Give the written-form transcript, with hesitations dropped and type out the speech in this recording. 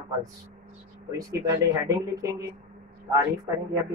तो इसकी पहले हेडिंग लिखेंगे, तारीफ करेंगे। अभी।